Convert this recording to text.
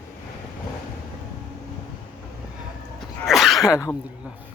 Elhamdülillah.